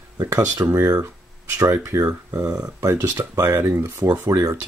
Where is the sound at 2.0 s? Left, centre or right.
Right.